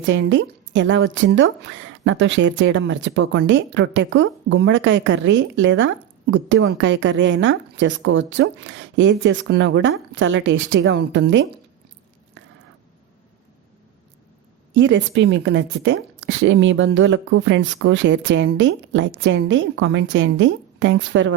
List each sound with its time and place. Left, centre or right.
0.0 s a woman's voice: right
14.7 s a woman's voice: right